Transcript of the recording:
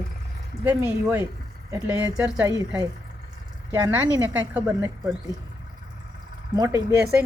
ગમે એ હોય એટલે એ ચર્ચા એ થાય કે આ નાનીને કાંઈ ખબર નથી પડતી, મોટી બે છે.